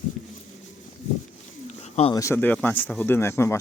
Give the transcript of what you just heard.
А, лише 19 година, як ми бачимо.